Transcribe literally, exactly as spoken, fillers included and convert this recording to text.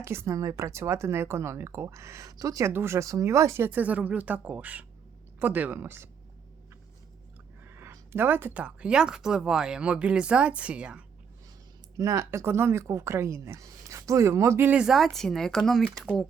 Якісними і працювати на економіку. Тут я дуже сумніваюся, я це зроблю також. Подивимось. Давайте так. Як впливає мобілізація на економіку України? Вплив мобілізації на економіку.